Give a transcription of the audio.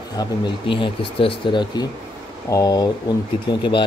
यहाँ पे मिलती हैं, किस तरह की, और उन तितलियों के बारे।